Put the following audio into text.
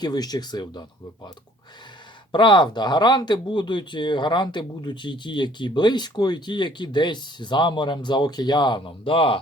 Вищих сил в даному випадку. Правда, гаранти будуть і ті, які близько, і ті, які десь за морем, за океаном. Да.